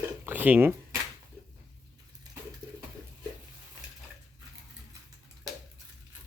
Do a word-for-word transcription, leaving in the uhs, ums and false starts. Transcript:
ขิง